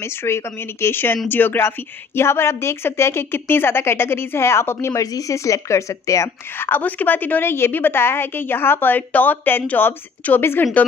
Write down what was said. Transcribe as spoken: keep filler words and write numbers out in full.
Chemistry, communication, geography. यहाँ पर आप देख सकते हैं कि कितनी ज़्यादा कैटेगरीज है, आप अपनी मर्ज़ी से सिलेक्ट कर सकते हैं। अब उसके बाद इन्होंने ये भी बताया है कि यहाँ पर top ten jobs चौबीस घंटों।